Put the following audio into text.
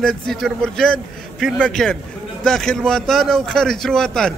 الزيتون مرجان في المكان داخل الوطن أو خارج الوطن.